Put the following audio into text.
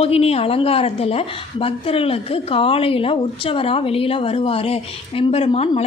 மோகினி அலங்காரத்தில் பக்தர்களுக்கு காலையில் உற்சவராக வெளியில் வருவார் எம்பெருமான்.